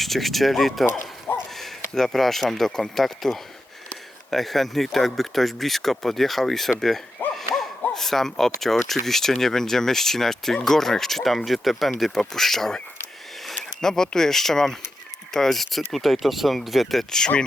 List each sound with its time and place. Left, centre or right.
0.0 s speech: centre
7.3 s hoot: centre
7.9 s speech: centre